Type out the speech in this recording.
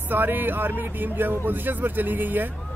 सारी आर्मी की टीम जो है वो पोजीशंस पर चली गई है।